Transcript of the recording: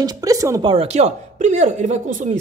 A gente pressiona o power aqui, ó. Primeiro, ele vai consumir